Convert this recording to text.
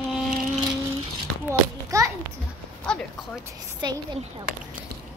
Well, we got into the other car to save and help.